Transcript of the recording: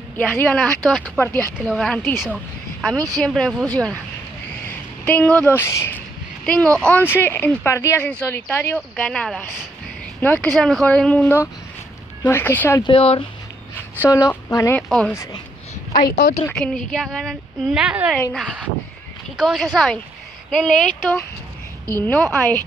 Y así ganarás todas tus partidas, te lo garantizo. A mí siempre me funciona. Tengo 11 en partidas en solitario ganadas. No es que sea el mejor del mundo, no es que sea el peor, solo gané 11. Hay otros que ni siquiera ganan nada de nada. Y como ya saben, denle esto y no a esto.